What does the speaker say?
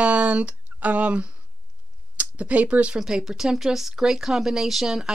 And the papers from Paper Temptress, great combination.